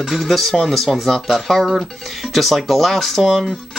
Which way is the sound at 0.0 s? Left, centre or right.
Centre.